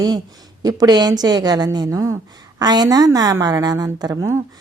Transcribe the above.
ఇప్పుడు ఏం చేయగలను నేను? అయినా నా మరణానంతరము.